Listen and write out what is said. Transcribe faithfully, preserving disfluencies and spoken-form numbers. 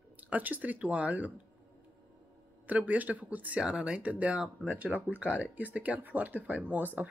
Acest ritual trebuiește făcut seara, înainte de a merge la culcare. Este chiar foarte faimos, a